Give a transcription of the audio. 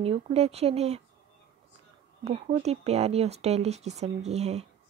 New collection है, बहुत ही प्यारी और स्टाइलिश किस्म की है।